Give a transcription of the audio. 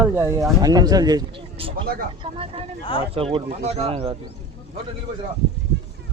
5 నిమిషాలు చేసి వాట్సాప్ కూడా తీసేసిన కాదు.